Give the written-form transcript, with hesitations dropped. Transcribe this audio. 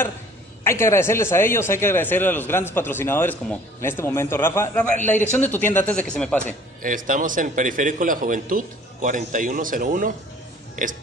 Hay que agradecerles a ellos, hay que agradecerle a los grandes patrocinadores como en este momento Rafa. Rafa, la dirección de tu tienda antes de que se me pase. Estamos en Periférico La Juventud, 4101. Es